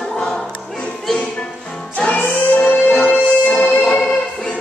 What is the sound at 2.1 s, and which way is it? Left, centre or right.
Music, left.